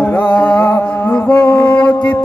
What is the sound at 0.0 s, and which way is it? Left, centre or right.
Music, left.